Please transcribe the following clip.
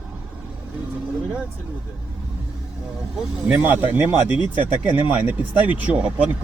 Дивіться, перевіряються люди. Кожна особа- Нема, нема, дивіться, таке немає. На підставі чого?